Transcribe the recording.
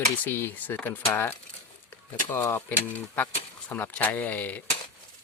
DC สื่อกันฟ้า แล้วก็เป็นปลั๊กสำหรับใช้ไอ้